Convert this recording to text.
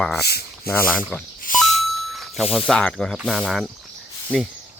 วาดหน้าร้านก่อน ทำความสะอาดก่อนครับหน้าร้าน นี่